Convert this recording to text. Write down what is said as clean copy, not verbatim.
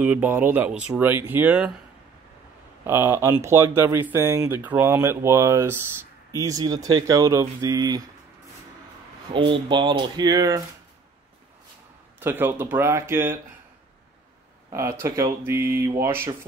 Fluid bottle that was right here. Unplugged everything. The grommet was easy to take out of the old bottle here. Took out the bracket. Took out the washer.